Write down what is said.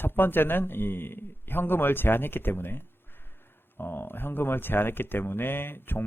첫 번째는 이 현금을 제한했기 때문에.